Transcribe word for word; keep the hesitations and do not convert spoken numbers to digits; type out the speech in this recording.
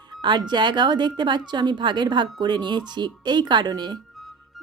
আর জায়গাও দেখতে পাচ্ছ আমি ভাগের ভাগ করে নিয়েছি এই কারণে।